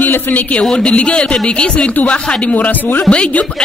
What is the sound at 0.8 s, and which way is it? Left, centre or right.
Speech, left.